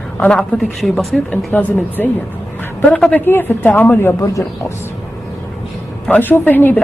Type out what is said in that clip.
أنا أعطيتك شيء بسيط، أنت لازم تزيد. طريقة ذكية في التعامل يا برج القوس. وأشوف هني.